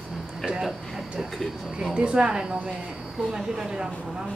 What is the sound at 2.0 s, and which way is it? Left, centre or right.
A woman's voice, right.